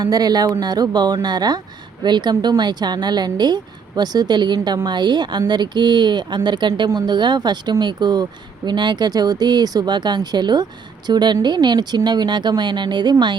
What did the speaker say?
అందరు ఎలా ఉన్నారు? బాగున్నారా? Welcome to my channel అండి. వసు తెలుగింటమ్మాయి. అందరికంటే ముందుగా ఫస్ట్ మీకు వినాయక చవితి శుభాకాంక్షలు. చూడండి, నేను చిన్న వినాయకమైన అనేది మా